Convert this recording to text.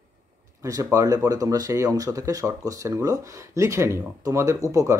সে পারলে পরে তোমরা সেই অংশ থেকে শর্ট কোশ্চেনগুলো লিখে নিও, তোমাদের উপকার।